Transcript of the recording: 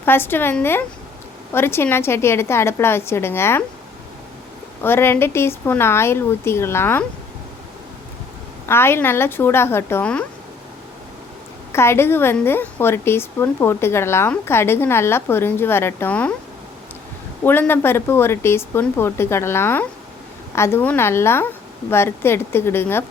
First வந்து ஒரு சின்ன சட்டி எடுத்து அடுப்பில் வச்சுடுங்க. ஒரு 2 டீஸ்பூன் ஆயில் ஊற்றிக்கலாம். ஆயில் நல்லா சூடாகட்டும். கடுகு வந்து 1 டீஸ்பூன் போட்டுக்கிடலாம். கடுகு நல்லா பொரிஞ்சு வரட்டும். உளுந்தம்பருப்பு 1 டீஸ்பூன் போட்டுக்கிடலாம். அதுவும் நல்லா வறுத்து எடுத்துக்கிடுங்க.